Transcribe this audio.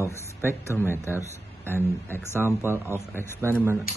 Of spectrometers, an example of experiment.